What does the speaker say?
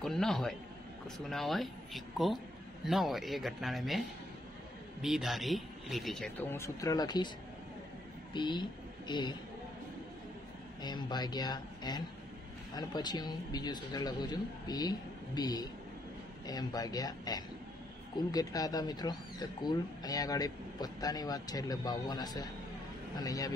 ન હોય. શું ના હોય? એકો ન હોય. એ ઘટનાને મેં બી ધારી લીધી છે. તો હું સૂત્ર લખીશ પી એ એમ ભાગ્યા એન, અને પછી હું બીજું સૂત્ર લખું છું પી બી એમ ભાગ્યા એન. કુલ કેટલા હતા મિત્રો? તો કુલ અહીંયા આગળ પત્તાની વાત છે એટલે 52 હશે અને અહીંયા.